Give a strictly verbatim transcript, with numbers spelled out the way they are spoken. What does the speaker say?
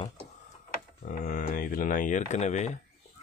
இதில் நான் ஏற்கனவே